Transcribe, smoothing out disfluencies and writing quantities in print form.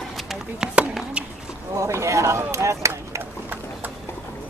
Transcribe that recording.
Oh yeah, that's nice.